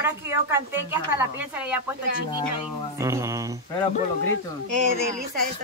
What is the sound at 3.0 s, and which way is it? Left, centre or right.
Speech, centre.